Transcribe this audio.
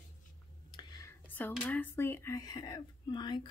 So lastly, I have my